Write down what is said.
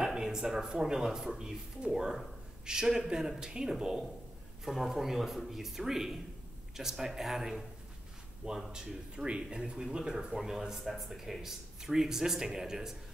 That means that our formula for E4 should have been obtainable from our formula for E3 just by adding 1, 2, 3. And if we look at our formulas, that's the case. Three existing edges.